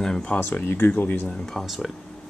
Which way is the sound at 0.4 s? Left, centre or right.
Left.